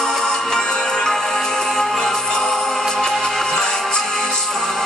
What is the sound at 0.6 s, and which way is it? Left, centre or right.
Music, left.